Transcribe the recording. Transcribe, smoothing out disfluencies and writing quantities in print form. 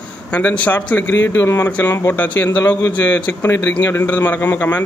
And then ஷார்ட்ஸில் creative one marks எல்லாம் போட்டாச்சு. எந்த அளவுக்கு செக் பண்ணிட்டு இருக்கீங்க அப்படின்றது மறக்காமல் கமெண்ட்.